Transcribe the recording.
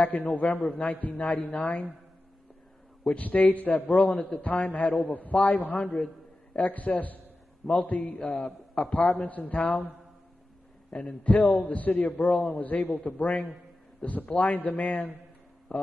Back in November of 1999, which states that Berlin at the time had over 500 excess multi apartments in town, and until the city of Berlin was able to bring the supply and demand.